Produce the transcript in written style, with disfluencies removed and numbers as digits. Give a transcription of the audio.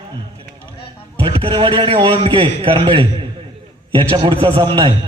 फटकरेवाडी आणि ओळंदके करंबेळे याच्या पुढचा सामना आहे.